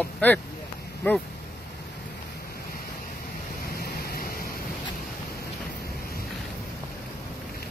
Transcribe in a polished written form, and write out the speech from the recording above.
Hey, move.